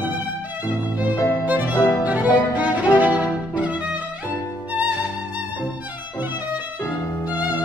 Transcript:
(no speech)